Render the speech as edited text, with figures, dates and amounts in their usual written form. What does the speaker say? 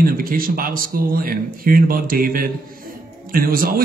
In Vacation Bible School and hearing about David, and it was always